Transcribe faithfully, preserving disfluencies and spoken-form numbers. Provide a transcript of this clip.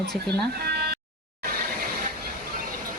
হয়েছে কিনা।